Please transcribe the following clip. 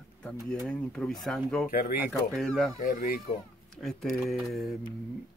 También improvisando Qué rico. A capela. Qué rico.